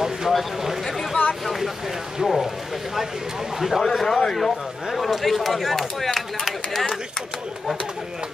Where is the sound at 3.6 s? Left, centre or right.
Centre.